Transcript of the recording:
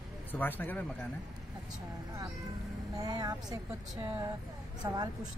सुभाष नगर में मकान है। अच्छा, मैं आपसे कुछ सवाल पूछना।